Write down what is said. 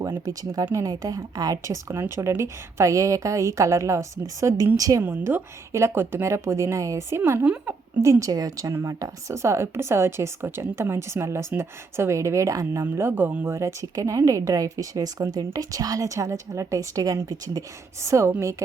అనిపించింది కాబట్టి నేనైతే యాడ్ చేసుకున్నాను. చూడండి, ఫ్రై అయ్యాక ఈ కలర్లో వస్తుంది. సో దించే ముందు ఇలా కొత్తిమీర పుదీనా వేసి మనం దించేయచ్చు అనమాట. సో ఇప్పుడు సర్వ్ చేసుకోవచ్చు. ఎంత మంచి స్మెల్ వస్తుందో. సో వేడి వేడి అన్నంలో గోంగూర chicken and dry fish వేసుకొని తింటే చాలా చాలా చాలా టేస్టీగా అనిపించింది. సో మీకు.